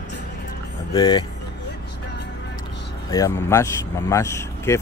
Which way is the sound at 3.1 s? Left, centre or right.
Centre.